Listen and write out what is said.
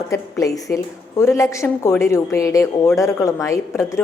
Market പ്ലേസിൽ 1 ലക്ഷം കോടി രൂപയുടെ ഓർഡറുകളുമായി.